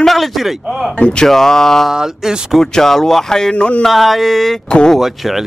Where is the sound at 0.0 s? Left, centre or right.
Centre.